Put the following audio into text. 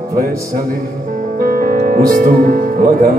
Plesali uz tu laganu.